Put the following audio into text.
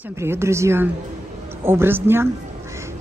Всем привет, друзья! Образ дня.